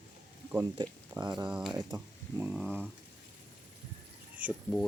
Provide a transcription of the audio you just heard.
Konti para ito mga shoot.